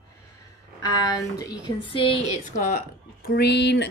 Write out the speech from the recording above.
And you can see it's got green